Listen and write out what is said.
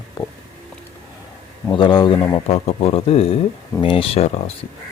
முதலாவது நம்ம பார்க்க போகிறது மேஷ ராசி.